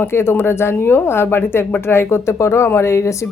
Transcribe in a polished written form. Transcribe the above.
আমাকে তোমরা জানিও, আর বাড়িতে একবার ট্রাই করতে পারো আমার এই রেসিপি।